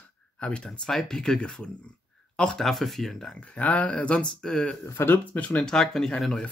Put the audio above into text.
habe ich dann zwei Pickel gefunden. Auch dafür vielen Dank. Ja, sonst verdirbt es mir schon den Tag, wenn ich eine neue